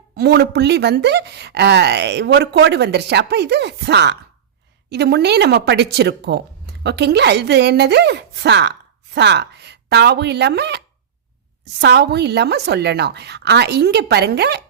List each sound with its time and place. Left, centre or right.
0.2 s speech: right